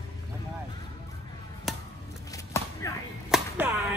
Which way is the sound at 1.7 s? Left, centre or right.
Centre.